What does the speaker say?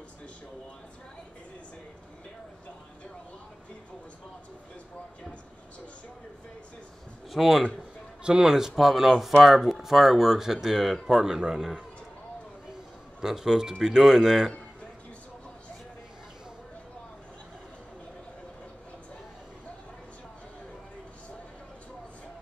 Puts this show on. That's right. It is a marathon. There are a lot of people responsible for this broadcast, so show your faces. Someone is popping off fireworks at the apartment right now. Not supposed to be doing that. Thank you so much, Jenny. I don't know where you are. Great job, everybody. We're going to go to our